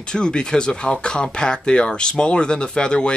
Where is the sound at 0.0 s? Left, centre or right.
Centre.